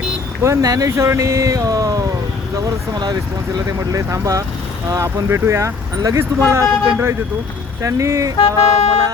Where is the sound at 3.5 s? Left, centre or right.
Right.